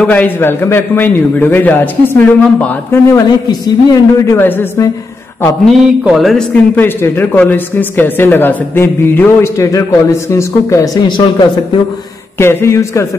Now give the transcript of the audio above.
Guys, welcome back to my new video. Guys, आज की इस वीडियो में हम बात करने वाले हैं किसी भी एंड्रॉइड डिवाइसेस में अपनी कॉलर स्क्रीन पर stator collar screen कैसे लगा सकते हैं, video stator collar screen को कैसे इंस्टॉल कर सकते हो, कैसे यूज कर सकते।